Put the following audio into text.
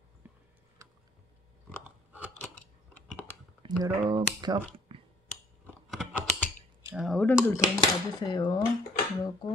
이렇게. 자, 어른들 도움 받으세요. 그리고.